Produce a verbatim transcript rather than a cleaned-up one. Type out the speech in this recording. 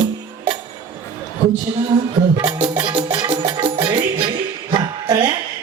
कुछ ना कहो. रेडी? हा, तळ्या.